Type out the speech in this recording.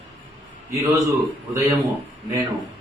ఈరోజు ఉదయము నేను